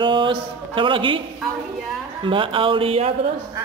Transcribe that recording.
Terus siapa lagi? Aulia. Mbak Aulia, terus?